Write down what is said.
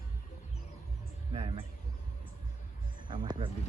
ได้ไหม เอามาแบบ